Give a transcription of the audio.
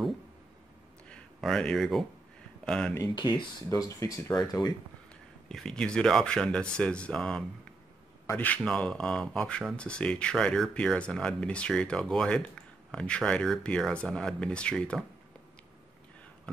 Alright, here we go. And in case it doesn't fix it right away, if it gives you the option that says additional option to say try the repair as an administrator, go ahead and try the repair as an administrator. And